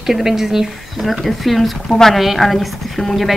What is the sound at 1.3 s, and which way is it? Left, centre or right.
Speech, centre.